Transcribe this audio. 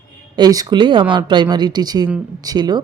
এই স্কুলেই আমার প্রাইমারি টিচিং ছিল।